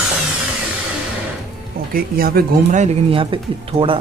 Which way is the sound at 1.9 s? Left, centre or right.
Right.